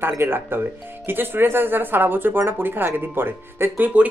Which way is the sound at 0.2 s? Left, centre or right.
Right.